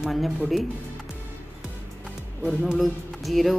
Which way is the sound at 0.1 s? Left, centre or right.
Centre.